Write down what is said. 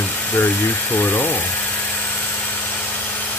Very useful at all.